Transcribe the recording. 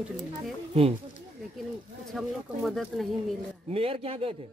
थे, लेकिन कुछ हम लोग को मदद नहीं मिला। मेयर के यहाँ गए थे?